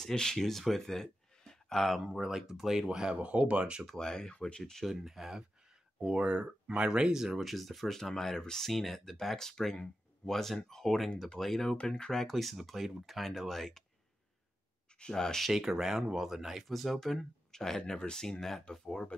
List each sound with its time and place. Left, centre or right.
0.0 s speech: centre
2.0 s speech: centre
3.2 s speech: right
3.8 s speech: centre
4.8 s speech: centre
6.1 s speech: right
7.3 s speech: centre
12.3 s speech: centre
15.0 s speech: centre
15.5 s speech: centre
16.6 s speech: centre